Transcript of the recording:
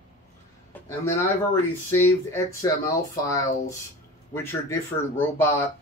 And then I've already saved XML files, which are different robot